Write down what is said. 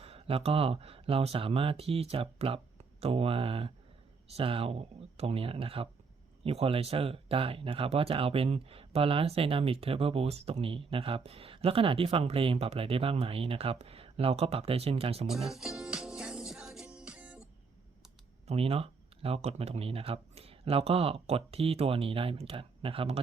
แล้วก็เราสามารถที่จะปรับตัว sound ตรงนี้นะครับ equalizer ได้นะครับ ว่าจะเอาเป็น balance dynamic treble boost ตรงนี้นะครับ แล้วขณะที่ฟังเพลงปรับอะไรได้บ้างไหมนะครับ เราก็ปรับได้เช่นกันสมมตินะ ตรงนี้เนาะแล้วกดมาตรงนี้นะครับ เราก็กดที่ตัวนี้ได้เหมือนกันนะครับมันก็